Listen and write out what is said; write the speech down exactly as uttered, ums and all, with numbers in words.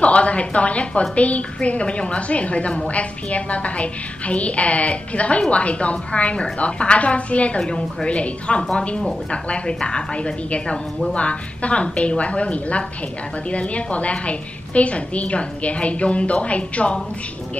個我就係當一個 day cream 咁樣用啦，雖然佢就冇 S P F 啦，但係喺誒其實可以話係當 primer 咯。化妝師咧就用佢嚟可能幫啲模特咧去打底嗰啲嘅，就唔會話即係可能鼻位好容易甩皮啊嗰啲咧。呢一個咧係非常之潤嘅，係用到係妝前嘅。